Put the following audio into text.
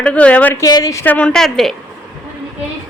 అడుగు, ఎవరికి ఏది ఇష్టం ఉంటే అదే.